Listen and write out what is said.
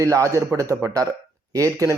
ஆஜர்படுத்தப்பட்டார். ஏற்கனவே.